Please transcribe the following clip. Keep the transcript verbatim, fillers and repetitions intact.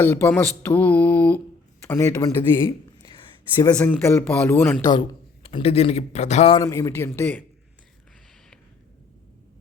సంకల్పమస్తు అనేటువంటిది శివ సంకల్పాలు అని అంటారు. అంటే దీనికి ప్రధానం ఏమిటి అంటే,